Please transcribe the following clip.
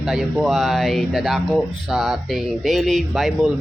Tayo po ay dadako sa ating daily Bible.